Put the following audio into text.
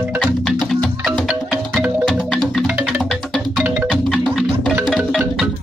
(no speech)